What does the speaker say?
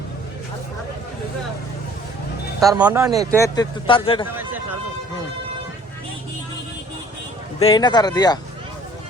তার মনে হয়নি তার যেটা দেই না তারা দিয়া।